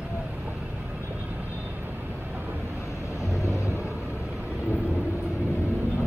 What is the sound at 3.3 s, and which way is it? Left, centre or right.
Vehicle, left.